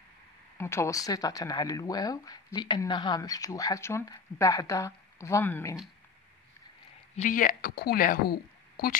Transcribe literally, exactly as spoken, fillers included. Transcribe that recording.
متوسطة على الواو لأنها مفتوحة بعد ضم. ليأكله.